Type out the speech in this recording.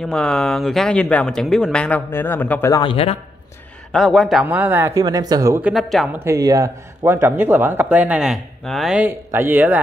Nhưng mà người khác nhìn vào mình chẳng biết mình mang đâu, nên là mình không phải lo gì hết đó. Đó là quan trọng là khi mà anh em sở hữu cái kính áp tròng thì quan trọng nhất là vẫn cặp len này nè. Đấy, tại vì là.